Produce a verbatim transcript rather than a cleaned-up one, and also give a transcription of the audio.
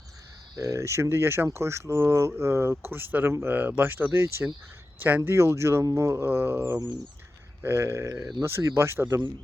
E, şimdi yaşam koçluğu e, kurslarım e, başladığı için kendi yolculuğumu e, e, nasıl başladım,